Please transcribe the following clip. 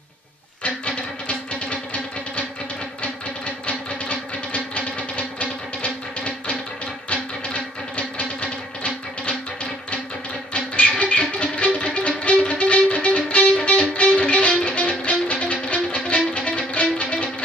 (no speech)